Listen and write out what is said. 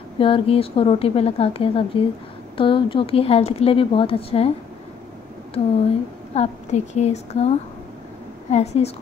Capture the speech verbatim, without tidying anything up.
Pure घी इसको रोटी पे लगा के सब्जी, तो जो कि हेल्थ के लिए भी बहुत अच्छा है। तो आप देखिए इसका ऐसे इसको।